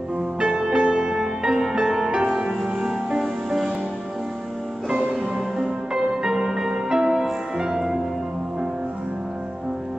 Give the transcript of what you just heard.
(no speech)